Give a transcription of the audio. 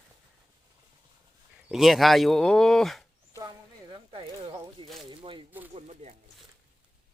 อย่างเงี้ยทายอยู่โอ้ ตองมันนี่ทั้งไก่เออเขาสิก็เห็นบ่เบิ่งก้นมดแดง